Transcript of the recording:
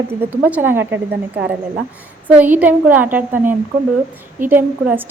ತುಂಬ ಚೆನ್ನಾಗಿ ಆಟ ಆಡಿದ್ದಾನೆ ಕಾರಲ್ಲೆಲ್ಲ. ಸೊ ಈ ಟೈಮ್ ಕೂಡ ಆಟ ಆಡ್ತಾನೆ ಅಂದ್ಕೊಂಡು ಈ ಟೈಮ್ ಕೂಡ ಅಷ್ಟೇ.